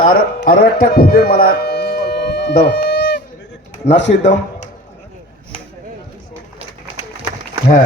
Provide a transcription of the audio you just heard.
আরো একটা ফুলের মালা দাও, নাসির দাও। হ্যাঁ।